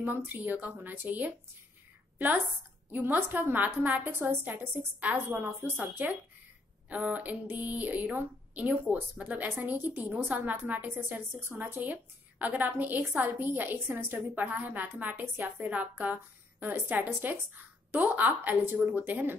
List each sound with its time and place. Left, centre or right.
0.0 s a woman's voice: right
4.1 s a woman's voice: right